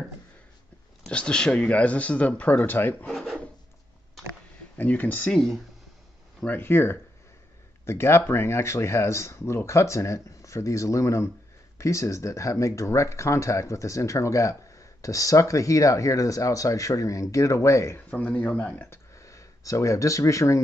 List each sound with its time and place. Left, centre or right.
1.0 s speech: centre; by 3.1 s left
3.1 s filing: centre
4.7 s speech: left
5.3 s speech: centre
6.4 s speech: left
18.1 s speech: left
18.9 s speech: left